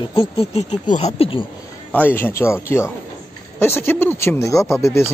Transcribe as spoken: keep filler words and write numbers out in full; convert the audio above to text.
Cu, cu, cu, cu, cu, rapidinho. Aí, gente, ó, aqui, ó. Esse aqui é bonitinho, negócio pra bebezinho.